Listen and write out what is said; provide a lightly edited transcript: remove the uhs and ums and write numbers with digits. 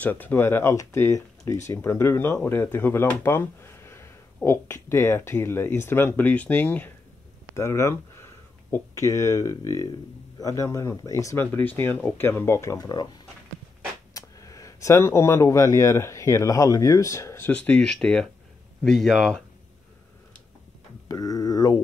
Då är det alltid lys in på den bruna och det är till huvudlampan. Och det är till instrumentbelysning. Där är den. Och ja, den är nog med instrumentbelysningen och även baklamporna då. Sen om man då väljer hel- eller halvljus så styrs det via blå.